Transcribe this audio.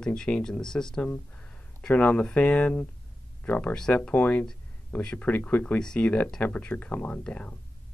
Change in the system. Turn on the fan, drop our set point, and we should pretty quickly see that temperature come on down.